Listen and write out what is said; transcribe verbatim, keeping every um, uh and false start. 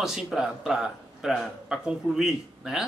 Assim, para concluir, né?